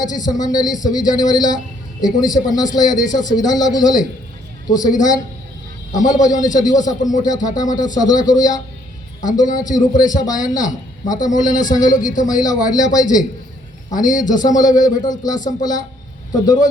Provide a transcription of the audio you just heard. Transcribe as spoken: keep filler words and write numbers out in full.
सन्मान रॅली सव्वीस जानेवारीला एकोणीसशे पन्नासला या देशात संविधान लागू झाले. तो संविधान अंमलबजावणीचा दिवस आपण मोठ्या थाटामाटात साजरा करूया. आंदोलनाची रूपरेषा बायांना, माता माऊल्यांना सांगायलो की इथं महिला वाढल्या पाहिजे आणि जसा मला वेळ भेटेल, क्लास संपला तर दररोज.